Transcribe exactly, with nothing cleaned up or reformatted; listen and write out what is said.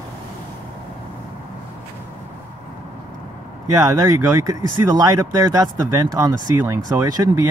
Yeah, there you go. You, could, you see the light up there? That's the vent on the ceiling. So it shouldn't be